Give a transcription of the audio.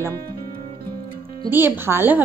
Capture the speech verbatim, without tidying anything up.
দিয়ে ভালোভাবে।